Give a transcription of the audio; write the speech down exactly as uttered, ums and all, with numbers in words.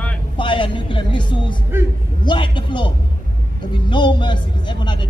Fire nuclear missiles, wipe the floor. There'll be no mercy because everyone had their